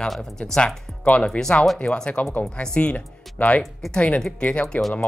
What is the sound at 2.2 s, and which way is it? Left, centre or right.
Speech, left.